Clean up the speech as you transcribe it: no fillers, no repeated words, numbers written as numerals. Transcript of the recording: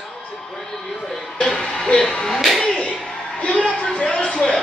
With me! Give it up for Taylor Swift!